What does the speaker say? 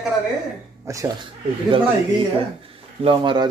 अच्छा, एह् जेह्ड़ी बनाई गई ऐ। लो महाराज।